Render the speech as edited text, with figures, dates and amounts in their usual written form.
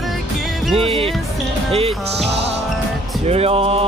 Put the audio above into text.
2、1、終了。